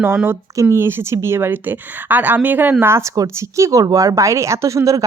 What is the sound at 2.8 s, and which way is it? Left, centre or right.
Speech, right.